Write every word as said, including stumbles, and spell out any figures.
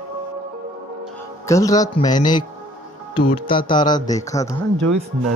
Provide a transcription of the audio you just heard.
कल रात मैंने एक टूटता तारा देखा था जो इस।